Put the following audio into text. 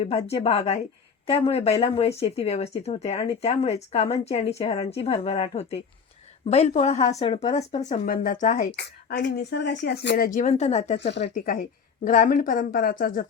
अविभाज्य भाग आहे. त्यामुळे बैलामुळे शेती व्यवस्थित होते आणि त्यामुळेच कामांची आणि शहरांची भरभराट होते. बैलपोळा हा सण परस्पर संबंधाचा आहे आणि निसर्गाशी असलेल्या जिवंत नात्याचं प्रतीक आहे. ग्रामीण परंपराचा जतन.